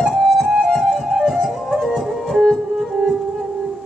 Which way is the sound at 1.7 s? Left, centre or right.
Centre.